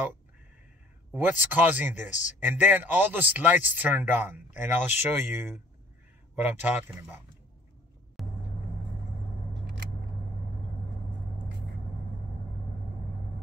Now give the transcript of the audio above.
What's causing this? And then all those lights turned on, and I'll show you what I'm talking about.